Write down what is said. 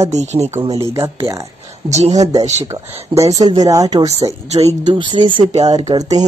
देखने को मिलेगा प्यार। जी हाँ दर्शकों, दरअसल विराट और सई जो एक दूसरे से प्यार करते हैं।